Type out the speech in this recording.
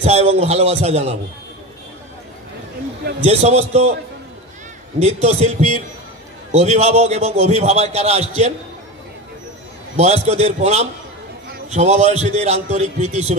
এবং ভালোবাসা জানাবো। যে সমস্ত নৃত্যশিল্পীর অভিভাবক এবং অভিভাবিকারা আসছেন, বয়স্কদের প্রণাম, সমবয়সীদের আন্তরিক প্রীতি শুভেচ্ছা।